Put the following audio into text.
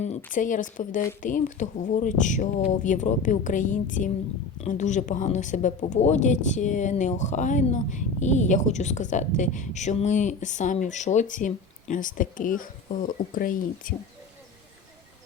Це я розповідаю тим, хто говорить, що в Європі українці дуже погано себе поводять, неохайно. І я хочу сказати, що ми самі в шоці з таких українців.